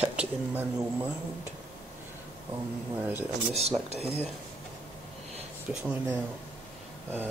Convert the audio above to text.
Kept it in manual mode on, where is it, on this selector here. But if I now